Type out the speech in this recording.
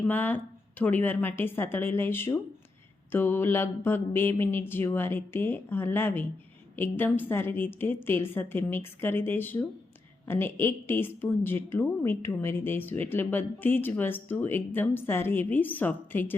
એમાં થોડીવાર માટે સાતળી લઈશું. તો લગભગ 2 મિનિટ જેવું આ રીતે હલાવી એકદમ સારી રીતે તેલ સાથે મિક્સ કરી દઈશું અને 1 ટીસ્પૂન જેટલું મીઠું ઉમેરી દઈશું, એટલે બધી જ વસ્તુ એકદમ સારી એવી સોફ્ટ થઈ જશે.